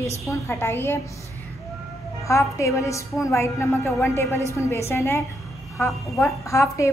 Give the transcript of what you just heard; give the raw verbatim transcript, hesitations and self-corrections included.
Spoon खटाई है, half table spoon white नमक है, one table spoon बेसन है, हाफ टेबल।